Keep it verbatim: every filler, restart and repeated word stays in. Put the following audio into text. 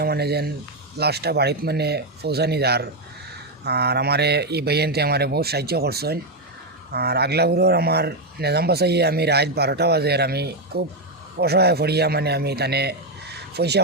মানে যেন লাশটা বাড়িত মানে পৌঁছানি যার। আর আমারে এই ভাইয়ান্তে আমারে বহুত সাহায্য করছেন। আর আগলাপুরের আমার নেজাম বাসাইয়ে আমি রাত বারোটা বাজে আমি খুব অসহায় পড়িয়া মানে আমি তানে পয়সা।